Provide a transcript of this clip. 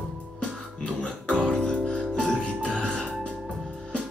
Num acorde de guitarra.